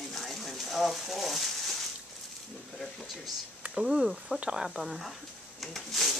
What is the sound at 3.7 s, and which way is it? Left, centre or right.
Speech, centre.